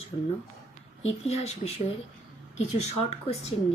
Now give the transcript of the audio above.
জন্য ইতিহাস বিষয়ের কিছু শর্ট কোশ্চেন।